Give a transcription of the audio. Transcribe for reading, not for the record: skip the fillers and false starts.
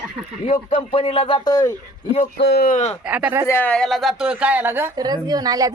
एक कंपनीला जातोय, एक आता दुसऱ्या याला जातोय, काय याला ग? रस घेऊन आल्या.